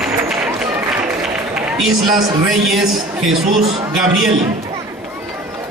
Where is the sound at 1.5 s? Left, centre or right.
Centre.